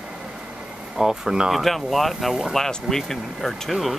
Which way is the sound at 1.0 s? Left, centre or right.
Centre.